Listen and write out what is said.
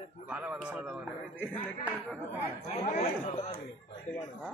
ভালো ভালো ভালো।